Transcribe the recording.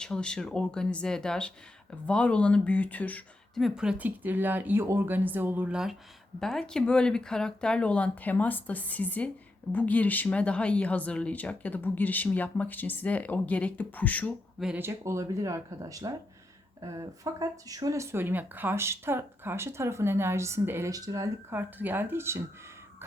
Çalışır, organize eder, var olanı büyütür, değil mi? Pratiktirler, iyi organize olurlar. Belki böyle bir karakterle olan temas da sizi bu girişime daha iyi hazırlayacak ya da bu girişimi yapmak için size o gerekli push'u verecek olabilir arkadaşlar. Fakat şöyle söyleyeyim ya, karşı tarafın enerjisinde eleştirellik kartı geldiği için.